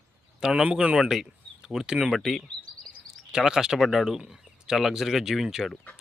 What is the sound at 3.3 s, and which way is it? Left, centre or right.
Speech, centre.